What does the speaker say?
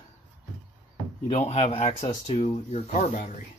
You don't have access to your car battery.